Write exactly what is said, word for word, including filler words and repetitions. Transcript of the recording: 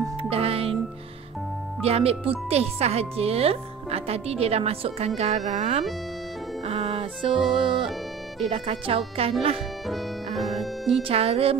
Dan dia ambil putih sahaja. Ha, tadi dia dah masukkan garam. Ha, so dia dah kacaukan lah. Ha, ni cara.